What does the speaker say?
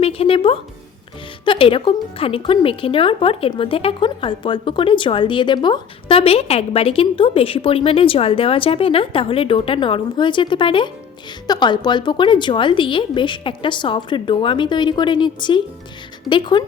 মেখে নেব। তো এরকম খানিকক্ষণ মেখে নেওয়ার পর এর মধ্যে এখন অল্প অল্প করে জল দিয়ে দেব। তবে একবারে কিন্তু বেশি পরিমাণে জল দেওয়া যাবে না, তাহলে ডোটা নরম হয়ে যেতে পারে। তো অল্প অল্প করে জল দিয়ে বেশ একটা সফট do আমি তৈরি করে নিচ্ছি। দেখুন।